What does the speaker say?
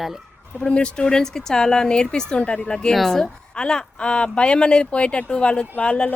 ఇప్పుడు మీరు స్టూడెంట్స్కి చాలా నేర్పిస్తూ ఉంటారు ఇలా గేమ్స్. అలా ఆ భయం అనేది పోయేటట్టు వాళ్ళలో.